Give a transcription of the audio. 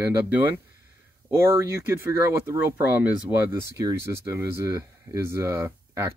End up doing. Or you could figure out what the real problem is, why the security system is acting.